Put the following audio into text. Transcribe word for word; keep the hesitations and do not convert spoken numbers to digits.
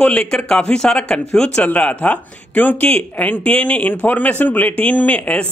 को लेकर काफी सारा कंफ्यूज चल रहा था, क्योंकि N T A ने इंफॉर्मेशन बुलेटिन में।